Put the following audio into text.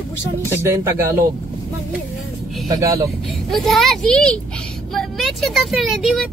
Zeg dat in Tagalog. Tagalog. Daddy, weet je dat er een nieuwe